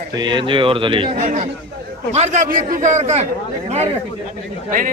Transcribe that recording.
ते यांची व्यवहार झाली. मार जा, 21,000 का मार.